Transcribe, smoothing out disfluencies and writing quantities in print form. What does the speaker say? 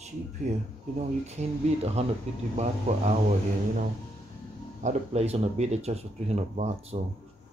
Cheap here, you know, you can't beat 150 baht per hour here, you know. Other place on the beach they charge for 300 baht, so.